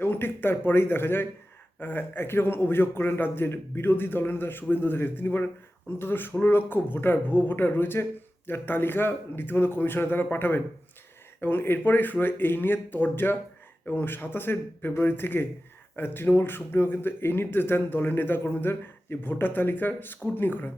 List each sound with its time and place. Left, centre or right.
0.0 s a man's voice: left